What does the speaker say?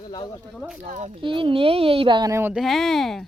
কি নেই এই বাগানের মধ্যে। হ্যাঁ।